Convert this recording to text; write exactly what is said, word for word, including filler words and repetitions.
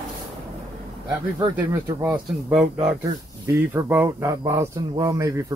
Happy birthday, Mister Boston Boat Doctor. B for boat, not Boston. Well, maybe for